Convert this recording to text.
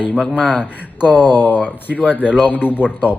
มากๆ ก็คิดว่าเดี๋ยวลองดูบทต่อ